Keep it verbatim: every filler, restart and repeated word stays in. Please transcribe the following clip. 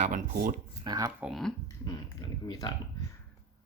วันพุธนะครับผมอืมอันนี้ก็มีสัตว์